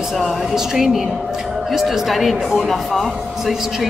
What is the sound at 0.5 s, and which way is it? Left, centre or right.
Speech, centre.